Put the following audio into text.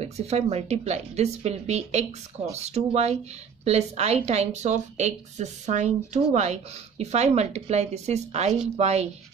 If I multiply, this will be x cos 2y plus I times of x sin 2y. If I multiply, this is iy.